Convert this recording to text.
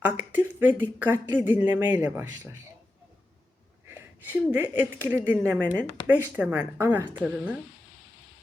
Aktif ve dikkatli dinlemeyle başlar. Şimdi etkili dinlemenin 5 temel anahtarını